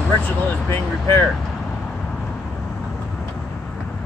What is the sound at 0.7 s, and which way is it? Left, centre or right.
Speech, left.